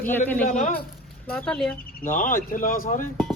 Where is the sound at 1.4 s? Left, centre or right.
Centre.